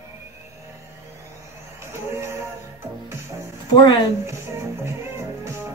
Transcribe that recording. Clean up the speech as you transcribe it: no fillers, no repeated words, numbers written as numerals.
Forehead.